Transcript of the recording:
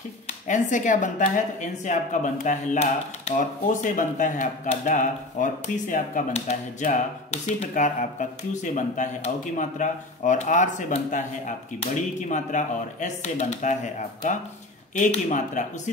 ठीक, एन से क्या बनता है, तो एन से आपका बनता है ला, और ओ से बनता है आपका दा, और पी से आपका बनता है जा। उसी प्रकार आपका क्यू से बनता है औ की मात्रा, और आर से बनता है आपकी बड़ी की मात्रा, और एस से बनता है आपका ए की मात्रा। उसी